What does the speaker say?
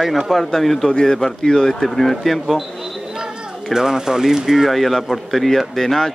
Hay una falta, minuto 10 de partido de este primer tiempo, que la van a hacer Olimpio ahí a la portería de Nacho.